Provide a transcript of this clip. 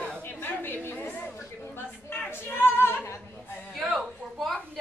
It better be a musical freaking bus action! Yo, we're walking.